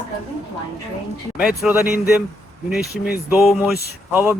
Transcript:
Metrodan indim. Güneşimiz doğmuş. Hava